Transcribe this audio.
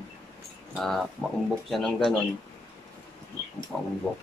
Maumbok siya ng ganon. Maumbok.